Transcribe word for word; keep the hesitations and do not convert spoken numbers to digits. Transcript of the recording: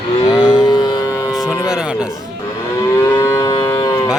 শনিবারে হাট আছে।